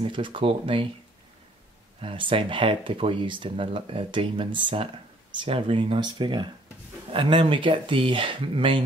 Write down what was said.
Nicholas Courtney. Same head they probably used in the Demon set. So yeah, really nice figure. And then we get the main